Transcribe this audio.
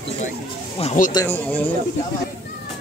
Ngawur teh ngomong.